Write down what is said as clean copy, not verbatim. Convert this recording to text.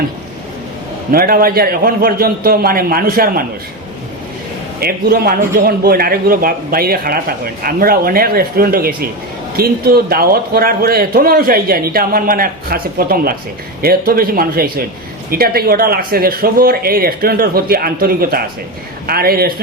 9টা বাজার এখন পর্যন্ত মানে মানুষ আর মানুষ। এক গুরু মানুষ যখন বইন, আরেক গুরু বাইরে খাড়া থাকইন। আমরা অনেক রেস্টুরেন্টো গেছি, কিন্তু দাওয়াত করার পরে এত মানুষ আই যাইন, ইটা আমার মানে কাছে প্রথম লাগছে, এত বেশি মানুষ আইছইন। ইটা থাকি ওটা লাগছে যে সবর এই রেস্টুরেন্টর প্রতি আন্তরিকতা আছে। আর এই রেস্টুরেন্ট